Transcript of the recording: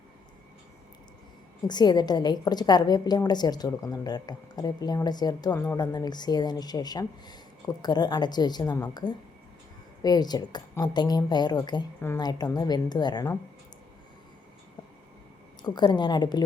Mix ചെയ്തിട്ട് അതിലേക്ക് കുറച്ച് കറിവേപ്പിലയും കൂടെ ചേർത്ത് കൊടുക്കുന്നുണ്ട് കേട്ടോ. കറിവേപ്പിലയും കൂടെ ചേർത്ത് ഒന്നുകൂടെ ഒന്ന് മിക്സ് ചെയ്തതിന് ശേഷം കുക്കർ അടച്ചു വെച്ച് നമുക്ക് വേവിച്ചെടുക്കാം. മത്തങ്ങയും പയറും ഒക്കെ നന്നായിട്ടൊന്ന് വെന്ത് വരണം. കുക്കർ ഞാൻ അടുപ്പിൽ